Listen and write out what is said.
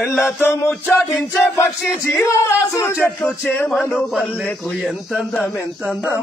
ఎళ్లతో ముచ్చటించే పక్షి జీవరాశులు చెట్లు చేమలు పల్లెకు ఎంతందమెంతందం.